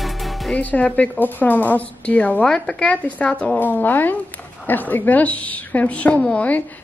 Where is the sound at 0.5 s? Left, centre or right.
Centre.